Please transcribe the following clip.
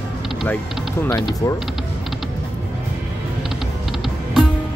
Like 294.